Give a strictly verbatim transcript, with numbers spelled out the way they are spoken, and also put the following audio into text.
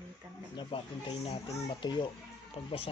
Dapat hintayin natin matuyo. Pagbasa.